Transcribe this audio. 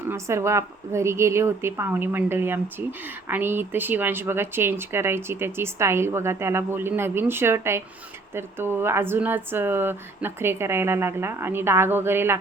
सर्व घरी गेले होते पाहुणी मंडळी आमची. आणि इथं शिवांश बघा चेंज करायची त्याची स्टाईल बघा. त्याला बोलली नवीन शर्ट आहे, तर तो अजूनच नखरे करायला लागला आणि डाग वगैरे.